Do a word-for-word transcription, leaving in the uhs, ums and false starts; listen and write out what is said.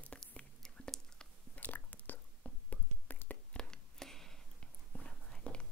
Tantissimo, adesso ve la faccio un po' vedere. È una maglia.